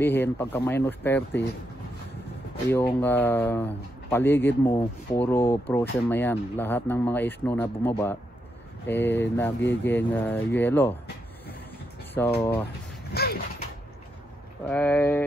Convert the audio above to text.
Sabihin, pagka minus 30, yung paligid mo puro frozen na yan. Lahat ng mga snow na bumaba eh nagiging yellow. So eh,